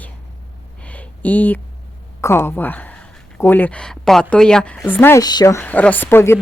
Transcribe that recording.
І кава. Колір. Па, то я знаю, що розповідаю.